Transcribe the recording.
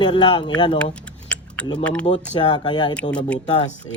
Lang, ayan oh. Lumambot siya kaya ito nabutas.